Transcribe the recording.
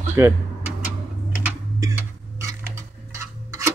Good.